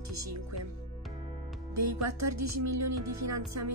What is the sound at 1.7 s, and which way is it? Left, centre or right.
Speech, right.